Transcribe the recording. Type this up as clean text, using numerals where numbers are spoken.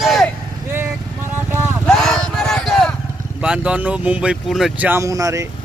एक मराठा. बांधवांनो, मुंबई पूर्ण जाम होणार आहे.